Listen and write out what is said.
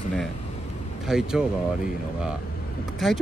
ね、体調が悪いのが、体調。